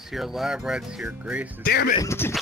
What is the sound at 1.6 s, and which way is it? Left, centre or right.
Speech, left.